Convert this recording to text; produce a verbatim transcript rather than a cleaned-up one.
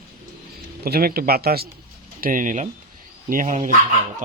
প্রথমে একটু বাতাস টেনে নিলাম, নিয়ে এখন আমি এটা ঢুকাবো।